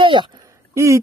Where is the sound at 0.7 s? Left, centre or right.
Right.